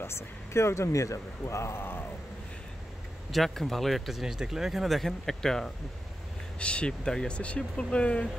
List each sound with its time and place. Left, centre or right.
0.0 s speech: left
3.3 s speech: centre